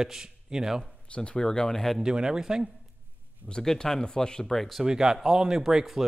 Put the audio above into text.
Which, you know, since we were going ahead and doing everything, it was a good time to flush the brakes. So we got all new brake fluid.